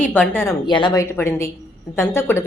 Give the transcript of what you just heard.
ఈ బండారం ఎలా బయటపడింది? ఇదంతా కూడా.